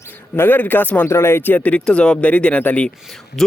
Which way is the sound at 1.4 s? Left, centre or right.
Left.